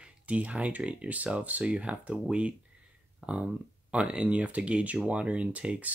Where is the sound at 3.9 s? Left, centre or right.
Centre.